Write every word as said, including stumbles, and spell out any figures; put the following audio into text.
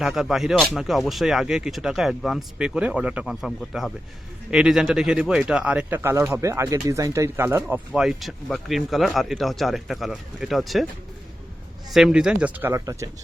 ঢাকার বাহিরেও আপনাকে অবশ্যই আগে কিছু টাকা অ্যাডভান্স পে করে অর্ডারটা কনফার্ম করতে হবে। এই ডিজাইনটা দেখিয়ে দিব। এটা আরেকটা কালার হবে, আগের ডিজাইনটাই colour off white বা ক্রিম কালার, আর এটা হচ্ছে আরেকটা কালার। এটা হচ্ছে same design, just কালারটা চেঞ্জ।